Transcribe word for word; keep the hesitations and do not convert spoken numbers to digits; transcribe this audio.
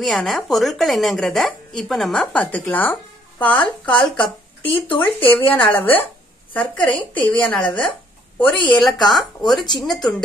தேவையான பொருட்கள் என்னங்கிறத இப்ப நம்ம பாத்துக்கலாம். பால் கால் கப், டீ தூள் தேவையான அளவு, சர்க்கரை தேவையான அளவு, ஒரு ஏலக்காய், ஒரு சின்ன துண்டு.